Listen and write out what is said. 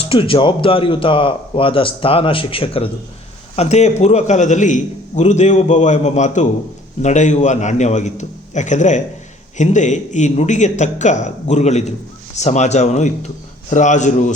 ಅಷ್ಟು ಜವಾಬ್ದಾರಿಯುತವಾದ ಸ್ಥಾನ ಶಿಕ್ಷಕರದು. ಅಂತೆಯೇ ಪೂರ್ವಕಾಲದಲ್ಲಿ ಗುರುದೇವೋಭವ ಎಂಬ ಮಾತು ನಡೆಯುವ ನಾಣ್ಯವಾಗಿತ್ತು. ಯಾಕೆಂದರೆ ಹಿಂದೆ ಈ ನುಡಿಗೆ ತಕ್ಕ ಗುರುಗಳಿದ್ದರು, ಸಮಾಜವೂ ಇತ್ತು. ರಾಜರು.